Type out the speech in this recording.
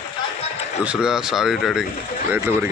చూసారుగా sorry trading రేట్లు.